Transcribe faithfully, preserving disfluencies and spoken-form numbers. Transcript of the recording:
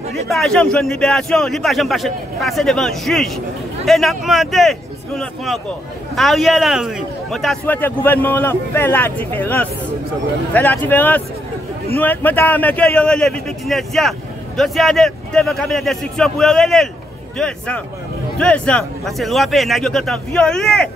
Li pa janm jwenn libérasyon, li pa janm passer devant juge. Et n'a demandé, nous l'autre fois encore, Ariel Henry, moi t'a souhaité gouvernement là faire la différence. Faire la différence. Nous, moi t'a remarqué, yo relève Business. Dossier devant cabinet d'instruction pour relever. Deux ans. Deux ans. Parce que loi pays, n'a pas violé.